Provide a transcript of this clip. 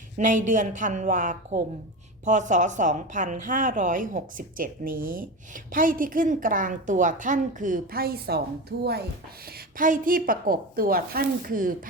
ในเดือนธันวาคม พศ 2567 นี้ ไพ่ที่ขึ้นกลางตัวท่านคือไพ่สองถ้วย ไพ่ที่ประกบตัวท่านคือ